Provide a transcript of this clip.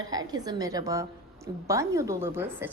Herkese merhaba. Banyo dolabı.